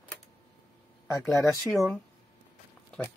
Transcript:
Aclaración.